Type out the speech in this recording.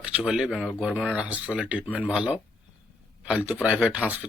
কিছু হলে গভর্নমেন্ট হাসপাতালে ট্রিটমেন্ট ভালো। ফালতু প্রাইভেট হাসপাতাল।